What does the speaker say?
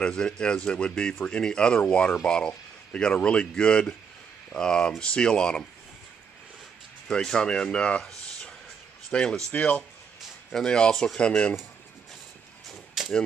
As it would be for any other water bottle. They got a really good seal on them. They come in stainless steel, and they also come in